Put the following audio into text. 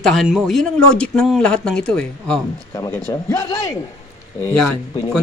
Mo. Yun ang logic ng lahat ng ito eh. Oh. Come again, sir? You are lying! Eh, Yan.